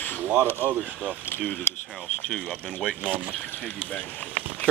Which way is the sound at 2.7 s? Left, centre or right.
Centre.